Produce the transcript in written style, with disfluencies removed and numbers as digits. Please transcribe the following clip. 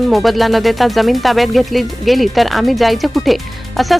मोबदला न देता जमीन ताब्यात घेतली गेली तर आम्ही जायचे कुठे, असा